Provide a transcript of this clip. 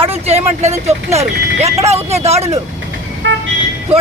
దాడులు చేయమంటలేదని చెప్తున్నారు. ఎక్కడ అవుతున్నాయి దాడులు?